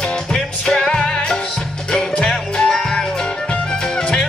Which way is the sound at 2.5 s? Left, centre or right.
Centre.